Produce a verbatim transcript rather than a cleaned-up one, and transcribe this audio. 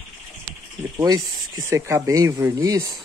Depois que secar bem o verniz,